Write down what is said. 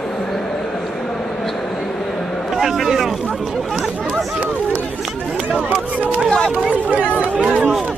Monsieur le Président.